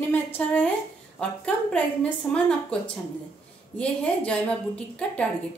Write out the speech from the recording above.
में अच्छा रहे और कम प्राइस में सामान आपको अच्छा मिले। ये है जयमा बुटीक का टारगेट।